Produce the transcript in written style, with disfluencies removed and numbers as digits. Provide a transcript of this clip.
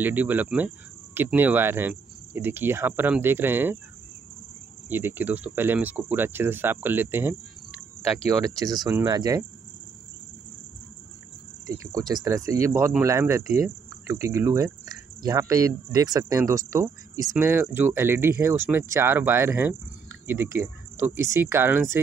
LED bulb में कितने wire हैं। ये देखिए यहाँ पर हम देख रहे हैं, ये देखिए दोस्तों, पहले हम इसको पूरा अच्छे से साफ़ कर लेते हैं ताकि और अच्छे से समझ में आ जाए। देखिए कुछ इस तरह से, ये बहुत मुलायम रहती है क्योंकि ग्लू है। यहाँ पे ये देख सकते हैं दोस्तों, इसमें जो LED है उसमें 4 वायर हैं। ये देखिए, तो इसी कारण से।